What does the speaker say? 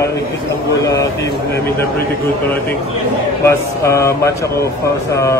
Istanbul team, I mean, they're pretty good, pero I think mas match ako sa